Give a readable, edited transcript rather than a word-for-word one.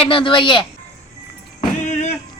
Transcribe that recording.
வந்து வையே.